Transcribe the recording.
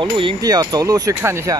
露营地啊，走路去看一下。